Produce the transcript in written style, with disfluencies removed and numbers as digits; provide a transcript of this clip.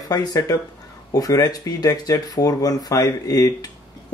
Wi-Fi setup of your HP DeskJet 4158.